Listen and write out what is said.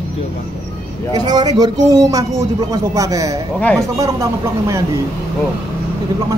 Ya. Wis lawane nggonku, omahku diplok Mas Popa kae. Oke. Mas Popa rong tau ngeplok nang Mayandi. Oh. Diplok Mas.